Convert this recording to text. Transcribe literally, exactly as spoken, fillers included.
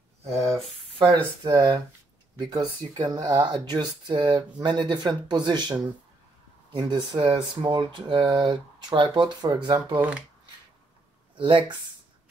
Uh, first, uh, because you can uh, adjust uh, many different positions in this uh, small uh, tripod. For example, legs.